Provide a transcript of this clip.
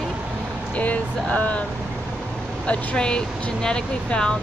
Is a trait genetically found.